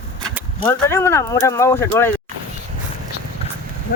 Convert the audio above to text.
બોલતો નહીં, મને મોઢા માવો છે ઢોળાઈ.